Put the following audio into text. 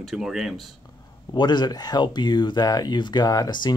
Two more games. What does it help you that you've got a senior